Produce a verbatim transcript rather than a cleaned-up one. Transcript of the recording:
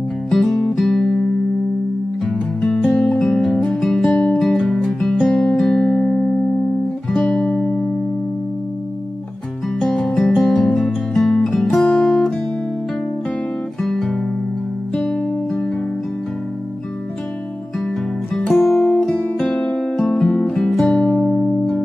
(no speech)